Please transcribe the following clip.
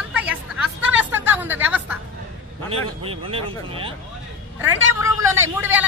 అంత అస్తవ్యస్తంగా ఉంది వ్యవస్థ. రెండే రూములు ఉన్నాయి. 3000.